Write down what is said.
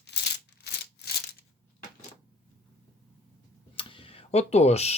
Отож,